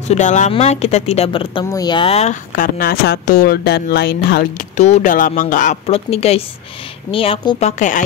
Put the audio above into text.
Sudah lama kita tidak bertemu ya, karena satu dan lain hal gitu, udah lama nggak upload nih guys. Ini aku pakai.